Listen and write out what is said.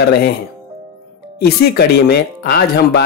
कर रहे हैं। इसी कड़ी में आज हम बात